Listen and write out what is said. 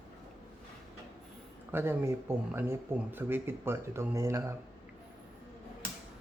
ก็จะมีปุ่มอันนี้ปุ่มสวิตช์ปิดเปิดอยู่ตรงนี้นะครับ